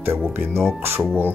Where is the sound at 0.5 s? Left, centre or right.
Centre.